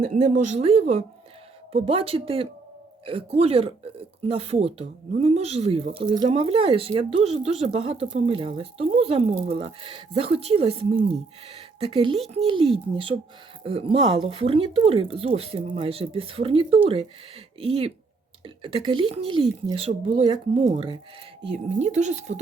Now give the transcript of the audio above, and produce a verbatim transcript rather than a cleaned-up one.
Неможливо побачити е, колір е, на фото. Ну, неможливо. Коли замовляєш, я дуже-дуже багато помилялась. Тому замовила. Захотілось мені таке літнє-літнє, щоб е, мало фурнітури, зовсім майже без фурнітури. І таке літнє-літнє, щоб було як море. І мені дуже сподобалося.